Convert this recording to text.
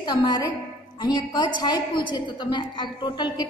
તમારે અહીંયા કચ્છ આપ્યું છે, તો તમે આ ટોટલ.